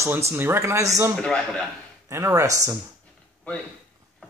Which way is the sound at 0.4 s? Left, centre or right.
Right.